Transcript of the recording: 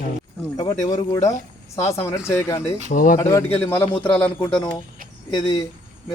కాబట్టి ఎవరు కూడా సాహసం అనేది చేయకండి. అటువాటికి వెళ్ళి మలమూత్రాలు అనుకుంటాను ఇది.